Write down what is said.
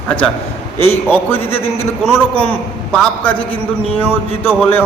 আচ্ছা, এই অক্ষয় তৃতীয়ার দিন কিন্তু কোনো রকম পাপ কাজে কিন্তু নিয়োজিত হলে।